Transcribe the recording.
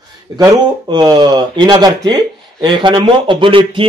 Garuu in agarti. Kan immoo obboleettiin.